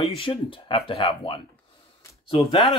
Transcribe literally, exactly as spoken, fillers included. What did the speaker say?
You shouldn't have to have one. So that